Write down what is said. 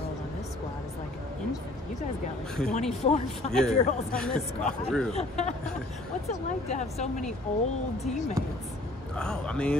On this squad is like an infant. You guys got like 24 and 5-year-olds on this squad. For real. What's it like to have so many old teammates? Oh, I mean,